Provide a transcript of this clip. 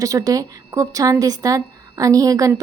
छोटे खूप छान दिसतात आणि हे गणपती.